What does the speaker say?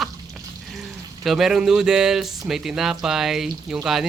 So, merong noodles, may tinapay, yung kanin.